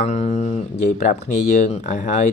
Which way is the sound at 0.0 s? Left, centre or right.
Centre.